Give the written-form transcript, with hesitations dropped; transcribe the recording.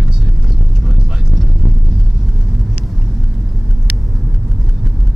Til, tror jeg.